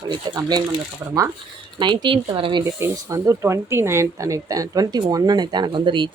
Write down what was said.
சொல்லிட்டு கம்ப்ளைண்ட் பண்ணதுக்கப்புறமா 19th வர வேண்டிய திங்ஸ் வந்து 29th அன்றைக்கி தான், 21 அன்றைக்கி தான் எனக்கு வந்து ரீச்.